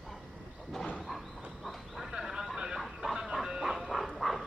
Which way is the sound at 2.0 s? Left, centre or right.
Centre.